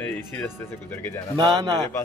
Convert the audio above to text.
इसी रास्ते से गुजर के जाना। ना ना।